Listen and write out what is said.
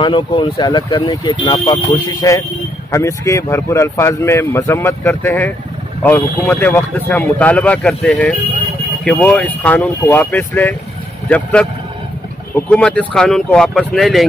को उनसे अलग करने की एक नापाक कोशिश है। हम इसके भरपूर अल्फाज में मजम्मत करते हैं और हुकूमत वक्त से हम मुतालबा करते हैं कि वो इस कानून को वापस ले। जब तक हुकूमत इस कानून को वापस नहीं लेंगे।